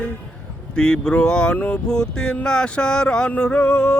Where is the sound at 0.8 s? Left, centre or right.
Centre.